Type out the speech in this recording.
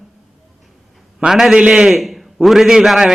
மனதிலே உறுதி பெற.